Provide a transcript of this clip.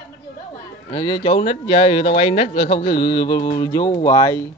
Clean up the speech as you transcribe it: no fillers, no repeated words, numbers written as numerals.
Chỗ nít chơi người ta quay nít rồi không cứ vô hoài.